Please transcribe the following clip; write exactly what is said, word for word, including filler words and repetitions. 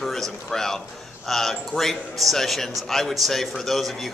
Tourism crowd. Uh, great sessions. I would say for those of you